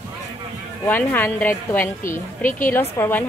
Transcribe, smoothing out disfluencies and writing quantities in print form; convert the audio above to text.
120. 3 kilos for 100.